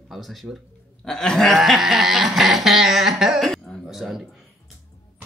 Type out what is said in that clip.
50,000 ብር። አንዴ።